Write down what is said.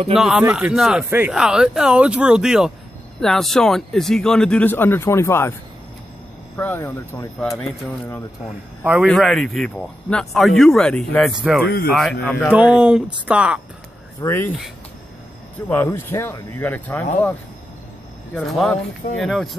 No, I'm not. It's fake. Oh, it's real deal. Now, Sean, is he going to do this under 25? Probably under 25. Ain't doing it under 20. Are we ready, people? No, are you ready? Let's do it. This, I'm Don't stop. 3, 2, well, who's counting? You got a time clock? You got a clock? You know, it's